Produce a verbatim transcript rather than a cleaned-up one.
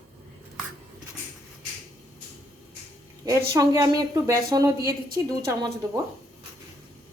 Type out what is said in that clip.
এর সঙ্গে আমি একটু বেসনও দিয়ে দিচ্ছি, দু চামচ দেবো।